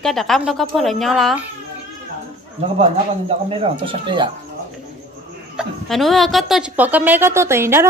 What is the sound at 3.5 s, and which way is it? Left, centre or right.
Speech, centre.